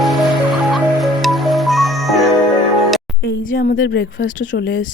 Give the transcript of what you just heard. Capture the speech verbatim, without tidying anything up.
এই যে আমাদের ব্রেকফাস্টও চলে এসেছে।